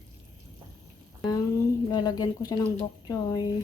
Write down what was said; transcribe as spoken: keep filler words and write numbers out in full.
Ang lalagyan ko siya ng bok choy.